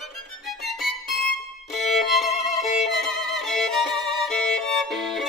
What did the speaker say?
(no speech)